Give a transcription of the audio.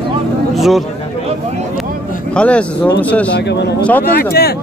Zo'r. Qalaysiz, zo'rmisiz? Sotildimi?